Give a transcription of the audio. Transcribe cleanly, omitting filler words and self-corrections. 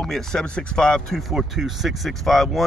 Me at 765-242-6651.